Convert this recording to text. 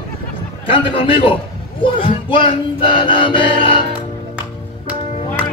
Cante conmigo. Guantanamera.